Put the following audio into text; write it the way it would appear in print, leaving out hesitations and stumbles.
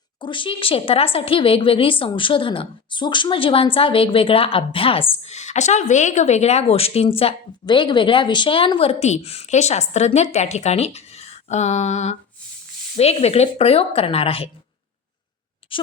कृषी क्षेत्रासाठी वेगवेगळी संशोधनं, सूक्ष्मजीवांचा वेगवेगळा अभ्यास, अशा वेगवेगळ्या गोष्टींचा वेगवेगळ्या विषयांवरती हे शास्त्रज्ञ त्या ठिकाणी वेगवेगळे प्रयोग करणार आहेत.